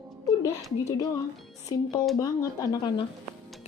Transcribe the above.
Udah gitu doang. Simple banget anak-anak.